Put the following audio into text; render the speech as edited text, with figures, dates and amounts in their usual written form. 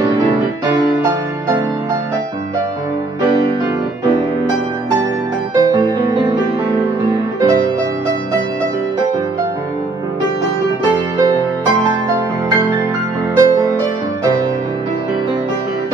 (no speech)